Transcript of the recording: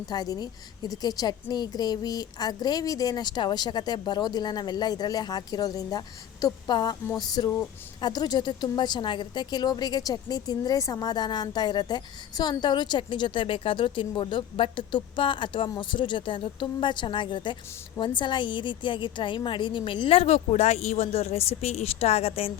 ಇದ್ದೀನಿ. ಇದಕ್ಕೆ ಚಟ್ನಿ, ಗ್ರೇವಿ, ಆ ಗ್ರೇವಿದೇನಷ್ಟು ಅವಶ್ಯಕತೆ ಬರೋದಿಲ್ಲ, ನಾವೆಲ್ಲ ಇದರಲ್ಲೇ ಹಾಕಿರೋದ್ರಿಂದ. ತುಪ್ಪ, ಮೊಸರು ಅದ್ರ ಜೊತೆ ತುಂಬ ಚೆನ್ನಾಗಿರುತ್ತೆ. ಕೆಲವೊಬ್ಬರಿಗೆ ಚಟ್ನಿ ತಿಂದರೆ ಸಮಾಧಾನ ಅಂತ ಇರುತ್ತೆ. ಸೊ ಅಂಥವ್ರು ಚಟ್ನಿ ಜೊತೆ ಬೇಕಾದರೂ ತಿನ್ಬೋದು. ಬಟ್ ತುಪ್ಪ ಅಥವಾ ಮೊಸರು ಜೊತೆ ಅಂತೂ ತುಂಬ ಚೆನ್ನಾಗಿರುತ್ತೆ. ಒಂದು ಸಲ ಈ ರೀತಿಯಾಗಿ ಟ್ರೈ ಮಾಡಿ, ನಿಮ್ಮೆಲ್ಲರಿಗೂ ಕೂಡ ಈ ಒಂದು ರೆಸಿಪಿ ಇಷ್ಟ ಆಗತ್ತೆ ಅಂತ.